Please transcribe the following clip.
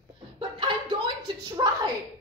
But I'm going to try.